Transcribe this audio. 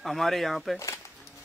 हमारे यहाँ पे।